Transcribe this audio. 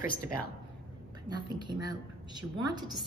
Christabel. But nothing came out. She wanted to